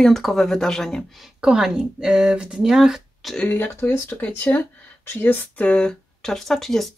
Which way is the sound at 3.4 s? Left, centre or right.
Left.